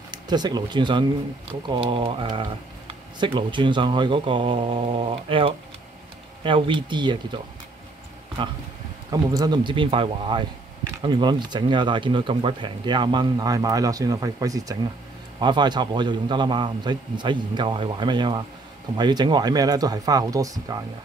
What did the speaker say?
即係熄爐轉上嗰個熄爐轉上去嗰個 LVD 啊叫做啊。咁我本身都唔知邊塊壞，咁原本諗住整嘅，但係見到咁鬼平幾廿蚊，唉，買啦算啦，費鬼事整啊！買翻去插落去就用得啦嘛，唔使研究係壞乜嘢啊嘛，同埋要整壞咩咧，都係花好多時間嘅。